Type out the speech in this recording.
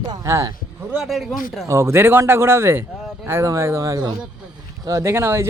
হ্যাঁ, ঘুরা 1.5 ঘন্টা। ও 1.5 ঘন্টা ঘোরাবে, একদম একদম একদম। তো দেখে নাও এই।